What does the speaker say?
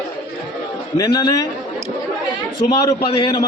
నిన్ననే సుమారు 15